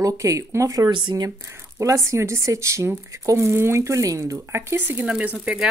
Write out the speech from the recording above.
Coloquei uma florzinha, o lacinho de cetim, ficou muito lindo. Aqui, seguindo a mesma pegada,